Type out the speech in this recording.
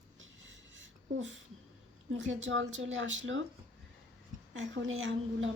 উফ, মুখে জল চলে আসলো। এখন এই আমগুলো।